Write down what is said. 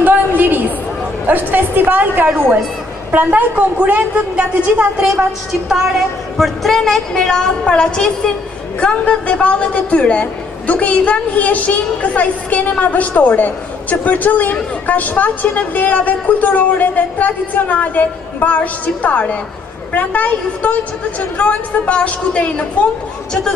Këndojmë lirisë. Është festival garues. Prandaj konkurrentët nga të gjitha trevat shqiptare për 3 net me radhë paraqesin këngët dhe vallet e tyre, duke i dhënë hijeshinë kësaj skene madhështore, që për qëllim ka shfaqjen e vlerave kulturore dhe tradicionale mbarëshqiptare. Prandaj ju ftoj që të qëndrojmë së bashku deri në fund, që të.